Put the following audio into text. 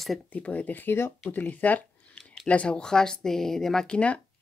Este tipo de tejido, utilizar las agujas de máquina.